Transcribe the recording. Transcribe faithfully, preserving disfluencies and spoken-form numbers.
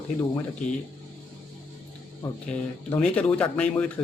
ที่ดูเมื่อกี้ โอเค ตรงนี้จะดูจากในมือถือ